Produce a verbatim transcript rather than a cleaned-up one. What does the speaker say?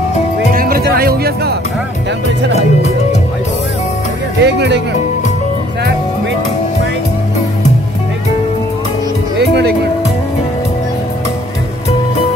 Temperature high हो गया इसका, टेम्परेचर हाई हो गया। एक मिनट एक मिनट एक मिनट एक मिनट।